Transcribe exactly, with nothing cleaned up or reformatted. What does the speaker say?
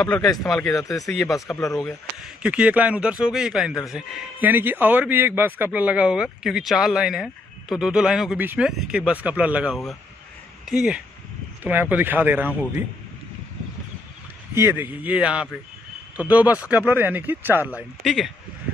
Coupler का इस्तेमाल किया जाता है। जैसे ये बस कपलर हो गया, क्योंकि एक लाइन उधर से हो गई, एक लाइन इधर से, यानी कि और भी एक बस कपलर लगा होगा, क्योंकि चार लाइन है तो दो दो लाइनों के बीच में एक एक बस कपलर लगा होगा। ठीक है, तो मैं आपको दिखा दे रहा हूँ वो भी। ये देखिए, ये यहाँ पे तो दो बस कपलर यानी कि चार लाइन। ठीक है।